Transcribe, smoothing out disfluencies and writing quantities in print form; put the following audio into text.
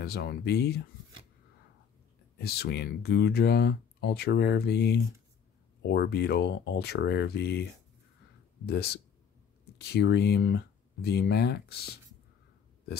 Magnezone V, Hisuian Goodra Ultra Rare V, Orbeetle Ultra Rare V, this Kyurem V Max, this